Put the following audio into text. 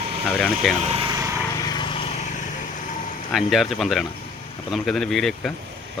അവരാണ് ചെയ്യണത്. അഞ്ചാർച്ച് പന്തലാണ്. അപ്പോൾ നമുക്കിതിന്റെ വീഡിയോ ഒക്കെ.